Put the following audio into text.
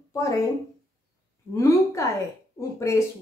Porém, nunca é um preço.